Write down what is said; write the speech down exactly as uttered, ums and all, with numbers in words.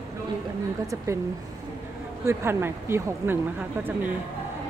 อีกอันนึงก็จะเป็น พืชพันธุ์ใหม่ปี หกสิบเอ็ด นะคะ ก็จะมี